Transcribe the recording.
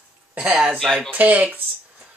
As I picked.